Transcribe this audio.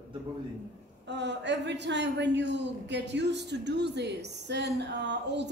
Добавление. Every time when you get used to do this, then all